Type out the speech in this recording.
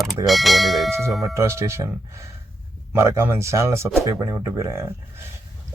காரணத்துக்காக போக வேண்டியதாகிடுச்சு. So metro station மறக்காமல் இந்த சேனலை சப்ஸ்கிரைப் பண்ணி விட்டு போயிருங்க.